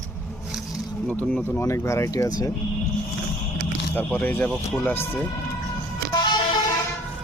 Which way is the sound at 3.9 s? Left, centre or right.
Left.